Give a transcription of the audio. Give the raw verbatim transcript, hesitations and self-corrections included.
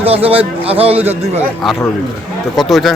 আছে ভাই আঠারো লিটার দুইবারে। আঠারো লিটার। তো কত এটা?